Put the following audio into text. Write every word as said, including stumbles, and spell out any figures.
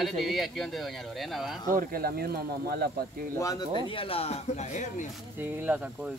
Vivía aquí donde doña Lorena, ¿va? Porque la misma mamá la pateó y la sacó. Cuando Tenía la, la hernia. Sí, la sacó.